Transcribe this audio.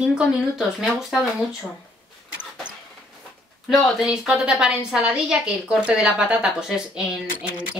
5 minutos, me ha gustado mucho. Luego tenéis patata para ensaladilla, que el corte de la patata pues es en